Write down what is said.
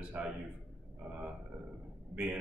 How you've been.